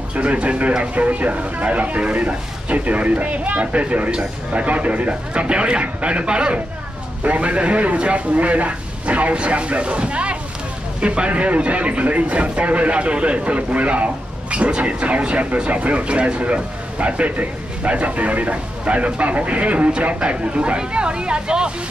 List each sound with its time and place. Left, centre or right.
0.1 s speech: right
4.1 s speech: right
4.6 s speech: right